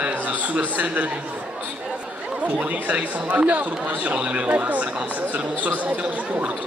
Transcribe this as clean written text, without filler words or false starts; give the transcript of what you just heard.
Sous la selle d'Adeline. Pour Onyx Alexandra, 4 points sur le numéro 1, 57 secondes 71 pour le temps.